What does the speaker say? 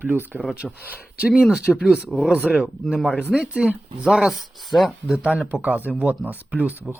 Плюс, коротше. Чи мінус, чи плюс в розрив, нема різниці. Зараз все детально показуємо. Вот у нас плюс.